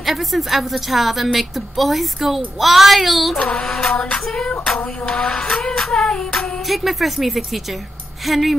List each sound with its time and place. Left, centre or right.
0.0 s a woman's voice: centre
3.3 s a sound: left
3.6 s music: centre
4.5 s a sound: left
5.9 s music: centre
6.7 s a woman's voice: centre